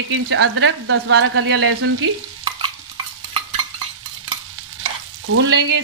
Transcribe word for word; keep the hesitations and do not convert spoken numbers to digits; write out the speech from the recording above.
एक इंच अदरक, दस बारह कलियां लहसुन की। भून लेंगे।